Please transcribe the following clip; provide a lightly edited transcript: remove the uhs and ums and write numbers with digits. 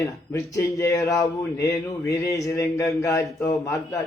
మృత్యుంజయరావు, నేను వీరేశలింగం గారితో మాట్లాడి.